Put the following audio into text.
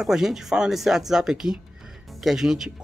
Com a gente, fala nesse WhatsApp aqui que a gente